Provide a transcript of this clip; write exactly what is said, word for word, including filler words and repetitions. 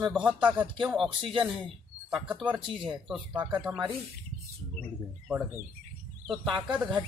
में बहुत ताकत, क्यों? ऑक्सीजन है, ताकतवर चीज है, तो ताकत हमारी बढ़ गई। तो ताकत घट।